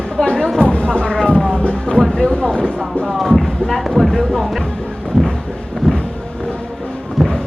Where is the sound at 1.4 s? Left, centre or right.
Centre.